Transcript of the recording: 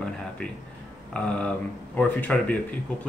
unhappy. Or if you try to be a people